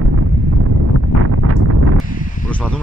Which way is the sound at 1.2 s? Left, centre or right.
Right.